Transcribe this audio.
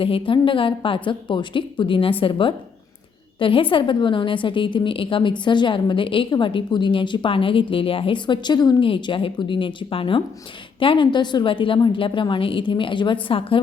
हे थंडगार पाचक पौष्टिक पुदिना सरबत. तर हे सरबत बनवण्यासाठी इथे मी एका मिक्सर जारमध्ये एक वाटी पुदिन्याची पानं घेतलेली आहे. स्वच्छ धुवून घ्यायची आहे पुदिन्याची पानं. त्यानंतर सुरुवातीला म्हटल्याप्रमाणे इथे मी अजिबात साखर